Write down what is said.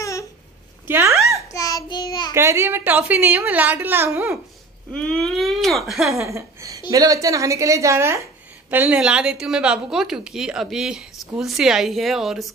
क्या कह रही है? मैं टॉफी नहीं हूँ, मैं लाडला हूँ। मेरा बच्चा नहाने के लिए जा रहा है, पहले नहला देती हूँ मैं बाबू को, क्योंकि अभी स्कूल से आई है और।